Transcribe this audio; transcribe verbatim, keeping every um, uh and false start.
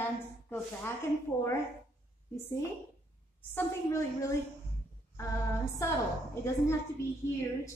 Go back and forth. You see? Something really, really uh, subtle. It doesn't have to be huge.